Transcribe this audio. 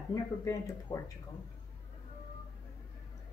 I've never been to Portugal.